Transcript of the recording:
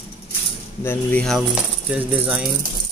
Then we have this design.